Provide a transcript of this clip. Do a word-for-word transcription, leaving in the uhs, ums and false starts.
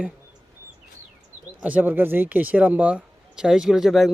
अशा प्रकारचे हे केशर आंबा चाळीस किलोच्या बॅग.